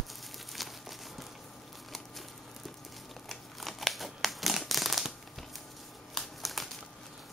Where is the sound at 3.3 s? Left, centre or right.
Centre.